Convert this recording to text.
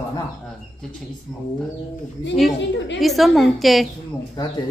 Ít số mong chê.